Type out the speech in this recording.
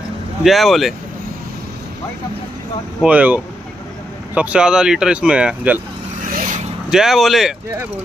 जय बोले। वो देखो सबसे ज़्यादा लीटर इसमें है जल। जय बोले।